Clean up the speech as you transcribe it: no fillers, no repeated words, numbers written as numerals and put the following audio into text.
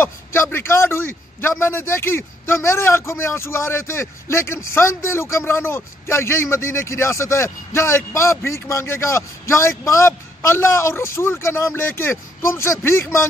जब रिकॉर्ड हुई, जब मैंने देखी तो मेरे आंखों में आंसू आ रहे थे। लेकिन संग दिल हुक्मरानों, क्या यही मदीने की रियासत है जहां एक बाप भीख मांगेगा, जहां एक बाप अल्लाह और रसूल का नाम लेके तुमसे भीख मांग।